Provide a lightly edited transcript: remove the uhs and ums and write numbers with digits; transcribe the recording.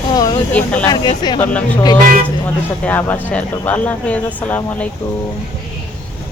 কী কী খেলাম, কী করলাম, সব কিছু তোমাদের সাথে আবার শেয়ার করবো। আল্লাহ হাফেজ, আসসালামু আলাইকুম।